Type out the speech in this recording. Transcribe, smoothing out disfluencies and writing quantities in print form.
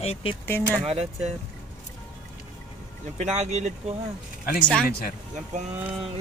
8:15 na. Pangalan, sir. Yung pinakagilid po ha. Saan? Alin gilid, sir? Yan pong.